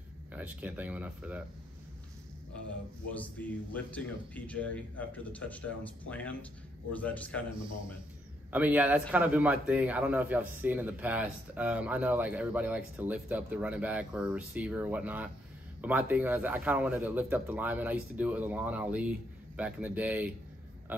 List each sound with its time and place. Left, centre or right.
0.3 s a man's voice: centre
3.1 s a man's voice: centre
7.5 s a man's voice: centre
8.5 s a man's voice: centre